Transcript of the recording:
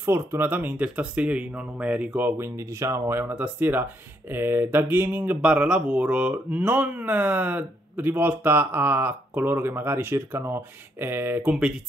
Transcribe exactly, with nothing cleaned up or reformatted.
Fortunatamente il tastierino numerico, quindi diciamo è una tastiera eh, da gaming barra lavoro, non eh, rivolta a coloro che magari cercano eh, competizione.